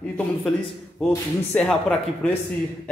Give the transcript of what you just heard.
E tô muito feliz. Vou encerrar por aqui por esse.